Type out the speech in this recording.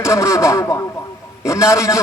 ലക്ഷം രൂപ. NREG.